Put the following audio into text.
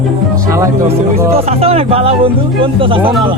শালাই তো মনে কর। তো চাচা অনেক ভালো বন্ধু, বন্ধু তো চাচা ভালো।